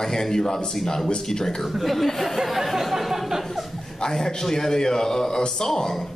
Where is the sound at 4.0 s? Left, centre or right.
Centre.